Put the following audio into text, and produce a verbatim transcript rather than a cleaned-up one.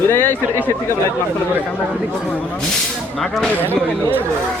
এই সাইড থেকে লাইট মাঝখানে করে। না কানলে।